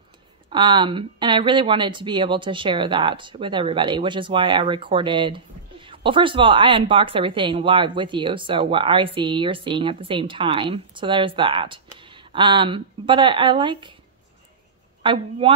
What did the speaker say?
And I really wanted to be able to share that with everybody, which is why I recorded. Well, first of all, I unbox everything live with you. So what I see, you're seeing at the same time. So there's that. But I want